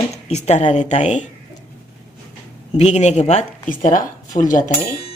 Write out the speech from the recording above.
इस तरह रहता है, भीगने के बाद इस तरह फूल जाता है।